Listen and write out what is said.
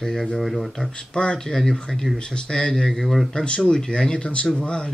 Я говорю, так спать, и они входили в состояние, я говорю, танцуйте, и они танцевали.